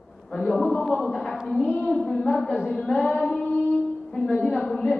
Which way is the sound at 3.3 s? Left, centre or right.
Left.